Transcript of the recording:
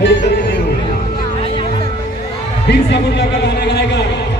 बिरसा मुंडा का गाना गाएगा।